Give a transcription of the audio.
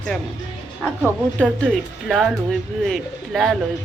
ચાલો, આ કબૂતર તો એટલા લોહી પીવે, એટલા લોહી.